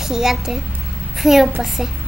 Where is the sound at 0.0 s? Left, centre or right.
Centre.